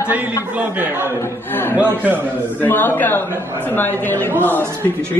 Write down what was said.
Daily vlogging. Welcome. Welcome to my daily vlog. This is Pikachu.